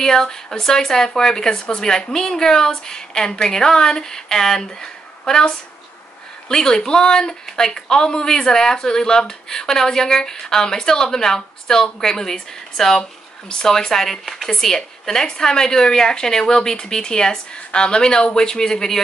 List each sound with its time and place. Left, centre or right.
0.0 s speech: centre
6.5 s speech: centre